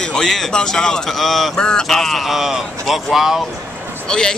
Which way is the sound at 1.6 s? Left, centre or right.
Centre.